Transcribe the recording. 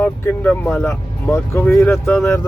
ിന്റെ മല മക്കവിയിലെത്താൻ നേരത്തെ.